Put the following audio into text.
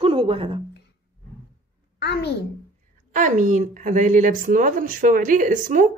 شكون هو هذا؟ أمين. أمين، هذا اللي لابس النواظر نشفاو عليه، اسمه.